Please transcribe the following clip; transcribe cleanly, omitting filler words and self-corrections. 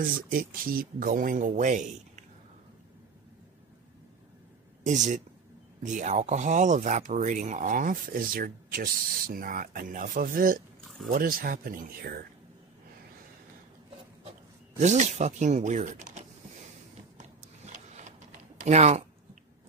It keep going away? Is it the alcohol evaporating off? Is there just not enough of it? What is happening here? This is fucking weird. Now,